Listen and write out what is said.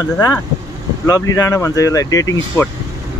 भन्छ थाहा? लभली डाँडा भन्छ यसलाई, डेटिङ स्पोट।